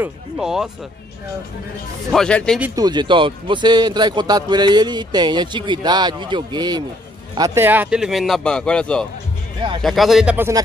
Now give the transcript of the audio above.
Nossa. Rogério tem de tudo, gente. Ó, se você entrar em contato com ele aí, ele tem antiguidade, videogame, até arte ele vende na banca, olha só. A casa dele tá parecendo a